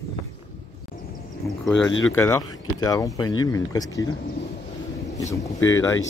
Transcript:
Donc voilà l'île aux Canards qui était avant pas une île mais une presqu'île. Ils ont coupé là ici.